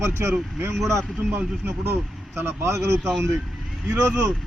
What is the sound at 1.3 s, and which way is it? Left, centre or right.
Speech, right.